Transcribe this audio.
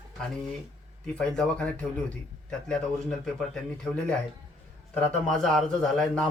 आणि ती फाईल दवाखान्यात ठेवली होती, त्यातले आता ओरिजिनल पेपर त्यांनी ठेवलेले आहेत. तर आता माझा अर्ज झाला आहे ना.